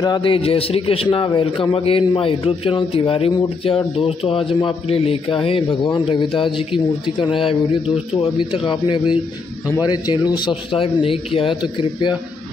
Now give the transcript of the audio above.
Radhe, जय Shri Krishna. Welcome again my YouTube channel Tiwari Murti art. दोस्तों आज हम आपके लिए लेकर आए हैं भगवान रविदास जी की मूर्ति का नया वीडियो। दोस्तों अभी तक आपने अभी हमारे चैनल को सब्सक्राइब नहीं किया है तो कृपया।